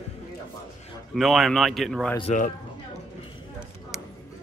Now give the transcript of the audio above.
No, I am not getting Rise Up.